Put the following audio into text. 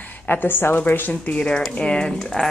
At the Celebration Theater, and